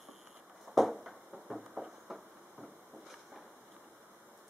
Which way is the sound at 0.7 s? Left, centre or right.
Centre.